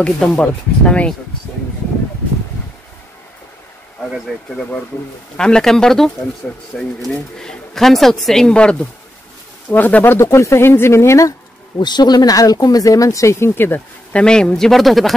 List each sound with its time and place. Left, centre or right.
0.0 s speech: centre
4.3 s speech: centre; by 10.1 s left
10.1 s speech: left
11.8 s speech: left
14.1 s speech: centre